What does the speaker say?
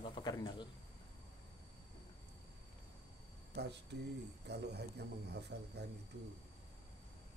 Bapak Kardinal? Pasti kalau hanya menghafalkan itu.